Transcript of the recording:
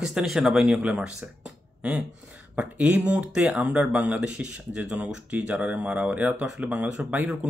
পাকিস্তানি সেনাবাহিনী অকলে মারছে, হ্যাঁ। বাট এই মুহূর্তে আমরার বাংলাদেশি যে জনগোষ্ঠী যারারে মারা অর, এরা তো আসলে বাংলাদেশর বাইরের কোনো